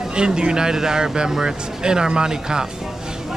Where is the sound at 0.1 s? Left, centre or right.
Right.